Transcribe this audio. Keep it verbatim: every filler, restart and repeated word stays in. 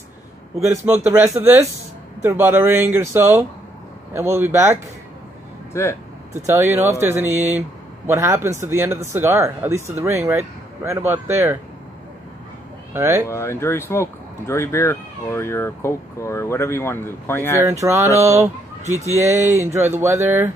We're gonna smoke the rest of this through about a ring or so, and we'll be back. That's it. To tell you, you know, if there's any, what happens to the end of the cigar, at least to the ring, right, right about there. All right. So, uh, enjoy your smoke, enjoy your beer or your Coke or whatever you want to do. Cognac, If you're in Toronto, G T A, enjoy the weather.